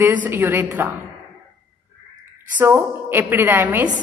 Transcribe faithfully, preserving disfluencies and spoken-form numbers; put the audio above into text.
This urethra. So epididymis.